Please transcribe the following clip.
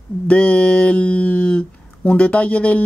Un detalle del